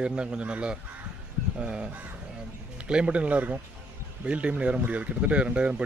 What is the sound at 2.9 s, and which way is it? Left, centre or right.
Speech, centre.